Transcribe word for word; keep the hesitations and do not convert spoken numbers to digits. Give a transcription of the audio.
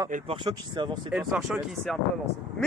Et le pare-choc qui s'est avancé. Et le pare-choc qui s'est un peu avancé. Mais